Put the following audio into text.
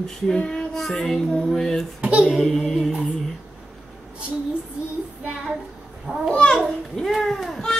You sing with me? Yeah.